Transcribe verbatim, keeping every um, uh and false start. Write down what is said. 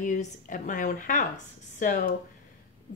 Use at my own house. So.